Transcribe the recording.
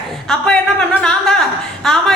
அப்போ என்ன பண்ணோம், நான் தான் ஆமாம்.